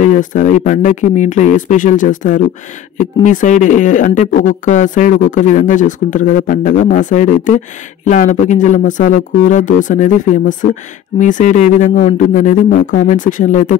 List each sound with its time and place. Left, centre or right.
0.0 s speech: left